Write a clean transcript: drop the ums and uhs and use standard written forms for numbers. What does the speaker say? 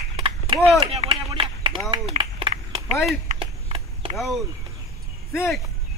4 down, 5 down, 6.